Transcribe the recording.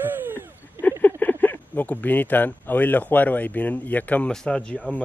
وەکو بینیتان ئەوەی لە خوارەوە ئەیبینن یەکەم مەساجی ئەم.